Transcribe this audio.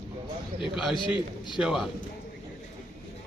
एक अशी सेवा.